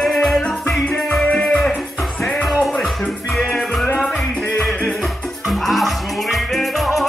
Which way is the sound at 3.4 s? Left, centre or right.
Centre.